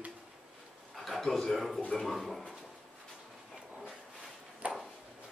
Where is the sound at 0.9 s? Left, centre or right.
Centre.